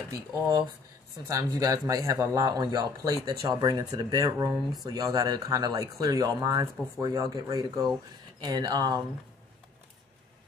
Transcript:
Be off. Sometimes you guys might have a lot on y'all plate that y'all bring into the bedroom, so y'all gotta kind of like clear y'all minds before y'all get ready to go. And